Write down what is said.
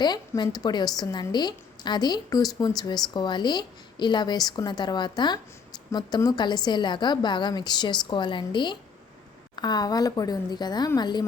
మెంతి పొడి వస్తుందండి, అది 2 స్పూన్స్ వేసుకోవాలి. ఇలా వేసుకున్న తర్వాత మొత్తము కలిసేలాగా బాగా మిక్స్ చేసుకోవాలండి. ఆ ఆవాల పొడి ఉంది కదా, మళ్ళీ.